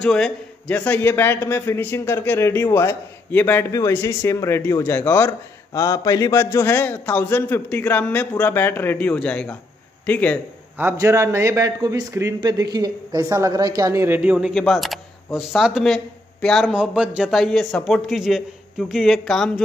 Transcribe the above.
जो है जैसा ये बैट में फिनिशिंग करके रेडी हुआ है, ये बैट भी वैसे ही सेम रेडी हो जाएगा। और पहली बात जो है 1050 ग्राम में पूरा बैट रेडी हो जाएगा, ठीक है। आप ज़रा नए बैट को भी स्क्रीन पे देखिए कैसा लग रहा है क्या नहीं रेडी होने के बाद, और साथ में प्यार मोहब्बत जताइए, सपोर्ट कीजिए, क्योंकि ये काम जो।